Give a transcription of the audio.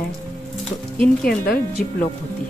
तो इनके अंदर जिप लॉक होती है।